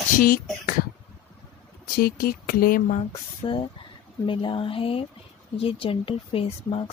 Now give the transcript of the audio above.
Cheeky clay mask मिला है। ये gentle face mask.